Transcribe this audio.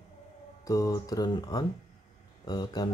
To turn on,